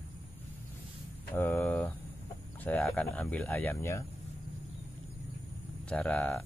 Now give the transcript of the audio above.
Saya akan ambil ayamnya. Cara